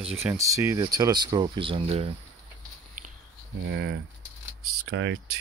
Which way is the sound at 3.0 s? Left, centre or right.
Right.